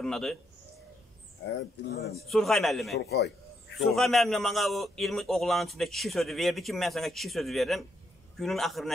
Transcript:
Adı? Hə, bilmirəm. Surxay müəllimi. Surxay. Surxay müəllim mənə o 20 oğlanın içində kişi sözü verdi ki, mən sənə kişi sözü verirəm. Günün axırına.